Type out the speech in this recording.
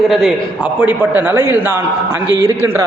அப்படிப்பட்ட நிலையில்தான் அங்கே இருக்கின்ற.